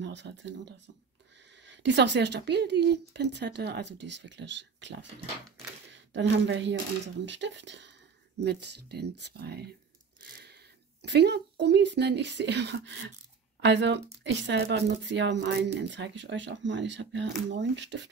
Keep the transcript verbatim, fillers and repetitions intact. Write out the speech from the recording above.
Haushalt sind oder so. Die ist auch sehr stabil, die Pinzette, also die ist wirklich klasse. Dann haben wir hier unseren Stift mit den zwei Fingergummis, nenne ich sie immer. Also ich selber nutze ja meinen, den zeige ich euch auch mal. Ich habe ja einen neuen Stift.